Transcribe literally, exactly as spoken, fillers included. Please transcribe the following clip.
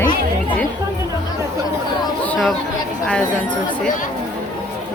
এই যে সব আয়োজন চলছে।